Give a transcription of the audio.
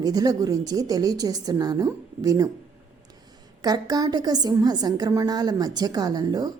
విధుల గురించి తెలియచేస్తున్నాను, విను. కర్కాటక సింహ సంక్రమణాల మధ్యకాలంలో.